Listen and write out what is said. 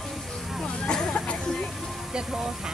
จะโทรถาม